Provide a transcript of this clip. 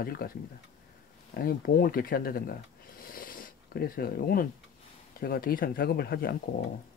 맞을 것 같습니다. 아니면 봉을 교체한다든가. 그래서 요거는 제가 더 이상 작업을 하지 않고.